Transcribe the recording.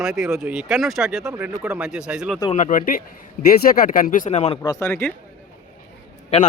అయితే ఈరోజు ఇక్కడ నుంచి స్టార్ట్ చేద్దాం. రెండు కూడా మంచి సైజులతో ఉన్నటువంటి దేశీయ కాటు కనిపిస్తున్నాయి మనకు ప్రస్తుతానికి. ఏనా?